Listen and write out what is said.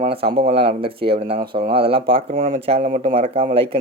சம்பவம்லாம் நடந்துருச்சு அப்படின்னு தாங்க சொல்லணும். அதெல்லாம் பார்க்கணும். நம்ம சேனலை மட்டும் மறக்காமல் லைக்.